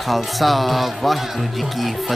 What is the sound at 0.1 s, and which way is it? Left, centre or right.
Speech, centre.